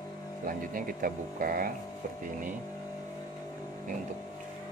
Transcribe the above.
Selanjutnya kita buka seperti ini. Ini untuk